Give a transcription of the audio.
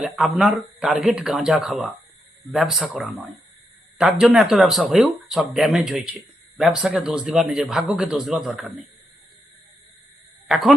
আপনার টার্গেট গাঁজা খাওয়া, ব্যবসা করা নয়। তার জন্য এত ব্যবসা হয়েও সব ড্যামেজ হয়েছে। ব্যবসাকে দোষ দেওয়ার, নিজের ভাগ্যকে দোষ দেওয়ার দরকার নেই। এখন।